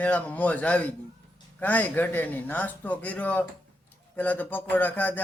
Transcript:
મેળામાં મોજ આવી ગઈ, કાંઈ ઘટે નહીં. નાસ્તો કર્યો, પેલા તો પકોડા ખાધા.